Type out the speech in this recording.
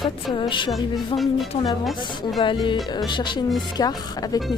En fait, je suis arrivée 20 minutes en avance. On va aller chercher Niskar avec.